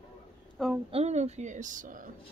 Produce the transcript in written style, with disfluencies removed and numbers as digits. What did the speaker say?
I don't know if you guys saw.